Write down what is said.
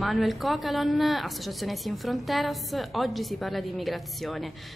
Manuel Cocalon, Associazione Sin Fronteras, oggi si parla di immigrazione.